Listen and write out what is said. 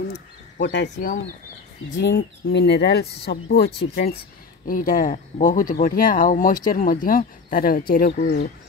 Potassium, zinc, minerals ସବୁ ଅଛି friends. ଏଇଟା ବହୁତ ବଢ଼ିଆ ଆଉ ମଏଶ୍ଚର ମଧ୍ୟ ତା'ର ଚେରକୁ।